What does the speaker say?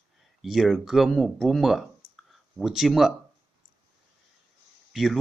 伊尔格木布莫、乌吉莫、比。